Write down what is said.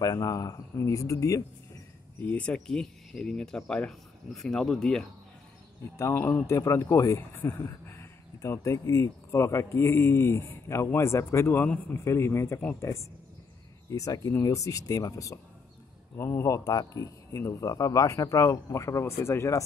No início do dia, e esse aqui ele me atrapalha no final do dia. Então eu não tenho para onde correr. Então tem que colocar aqui, e em algumas épocas do ano, infelizmente, acontece isso aqui no meu sistema, pessoal. Vamos voltar aqui de novo lá para baixo, né, para mostrar para vocês a geração.